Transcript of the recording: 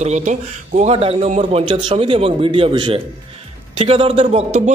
অন্তর্গত গোঘাট ১ নম্বর পঞ্চায়েত সমিতি এবং বিডিও অফিসে। ঠিকাদারদের বক্তব্য,